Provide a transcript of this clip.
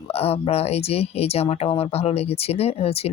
আমরা এই যে এই জামাটাও আমার ভালো লেগেছিল।